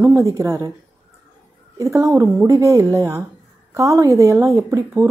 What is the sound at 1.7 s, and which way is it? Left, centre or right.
A woman's voice, right.